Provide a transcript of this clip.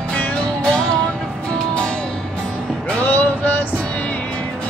Feel wonderful, 'cause I see.